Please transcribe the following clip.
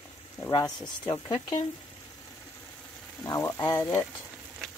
The rice is still cooking, and I will add it.